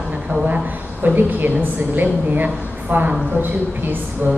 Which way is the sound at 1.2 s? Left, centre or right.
Right.